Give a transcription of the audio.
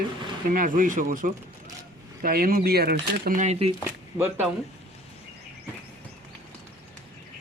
તમે આ જોઈ શકો છો. તો આ એનું બિયારણ છે, તમને અહીંથી બતાવું.